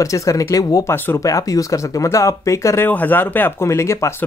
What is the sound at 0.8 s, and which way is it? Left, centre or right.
Speech, left.